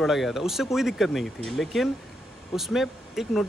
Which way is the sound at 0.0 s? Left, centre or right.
Centre.